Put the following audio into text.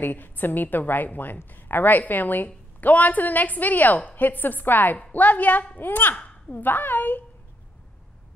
To meet the right one. All right, family, go on to the next video. Hit subscribe. Love ya. Mwah. Bye.